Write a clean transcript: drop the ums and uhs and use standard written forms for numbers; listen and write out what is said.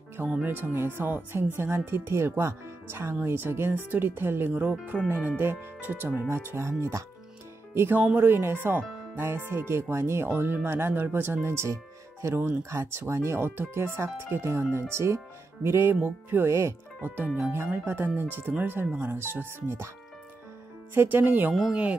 경험을 정해서 생생한 디테일과 창의적인 스토리텔링으로 풀어내는 데 초점을 맞춰야 합니다. 이 경험으로 인해서 나의 세계관이 얼마나 넓어졌는지, 새로운 가치관이 어떻게 싹트게 되었는지, 미래의 목표에 어떤 영향을 받았는지 등을 설명하는 것이 좋습니다. 셋째는 영웅의